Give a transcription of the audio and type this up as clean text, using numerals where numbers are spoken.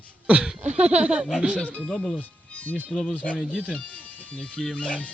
Мені все сподобалось. Мені сподобались мої діти, які в мене.